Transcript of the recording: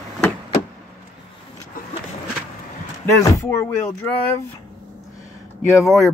It is four-wheel drive. You have all your